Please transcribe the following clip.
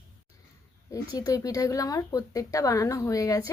এই চিতই পিঠাগুলো আমার প্রত্যেকটা বানানো হয়ে গেছে।